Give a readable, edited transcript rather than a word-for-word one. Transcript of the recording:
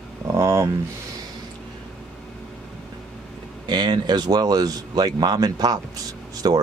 And as well as like mom and pops stores.